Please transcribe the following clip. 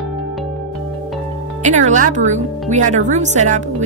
In our lab room, we had a room set up.